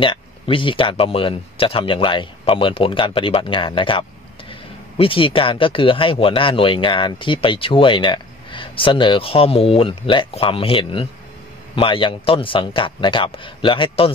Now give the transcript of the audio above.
เนี่ยวิธีการประเมินจะทำอย่างไรประเมินผลการปฏิบัติงานนะครับ วิธีการก็คือให้หัวหน้าหน่วยงานที่ไปช่วยเนี่ย เสนอข้อมูลและความเห็น มายังต้นสังกัดนะครับแล้วให้ต้น